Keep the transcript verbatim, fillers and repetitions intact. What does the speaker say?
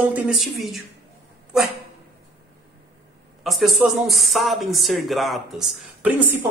Ontem neste vídeo. Ué, as pessoas não sabem ser gratas, principalmente.